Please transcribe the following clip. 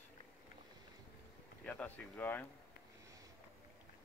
Ya ta sigay.